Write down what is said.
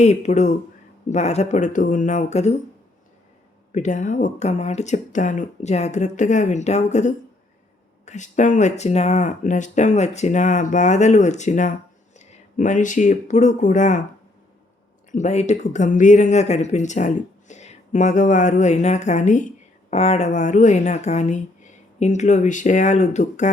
ఇప్పుడు బాధపడుతూ ఉన్నావు కదూ. బిడ్డ, ఒక్క మాట చెప్తాను, జాగ్రత్తగా వింటావు కదూ. కష్టం వచ్చినా, నష్టం వచ్చినా, బాధలు వచ్చినా మనిషి ఎప్పుడూ కూడా బయటకు గంభీరంగా కనిపించాలి. మగవారు అయినా కానీ, ఆడవారు అయినా కానీ ఇంట్లో విషయాలు, దుఃఖాలు.